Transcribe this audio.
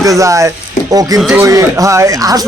যায় ও কিন্তু ওই হ্যাঁ।